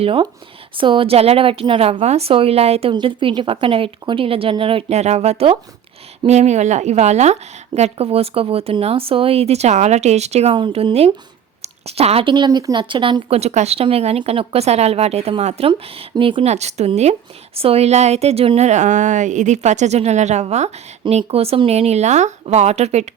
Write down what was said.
So జల్లెడ పట్టిన రవ్వ. సో ఇలా అయితే ఉంటుంది. పిండి పక్కన పెట్టుకొని ఇలా జల్లెడ పెట్టిన రవ్వతో మేము ఇవాళ గట్క పోసుకోబోతున్నాం. సో ఇది చాలా టేస్టీగా ఉంటుంది. స్టార్టింగ్లో మీకు నచ్చడానికి కొంచెం కష్టమే కానీ ఒక్కసారి అలవాటు అయితే మాత్రం మీకు నచ్చుతుంది. సో ఇలా అయితే ఇది పచ్చజొన్నల రవ్వ నీకోసం నేను ఇలా వాటర్.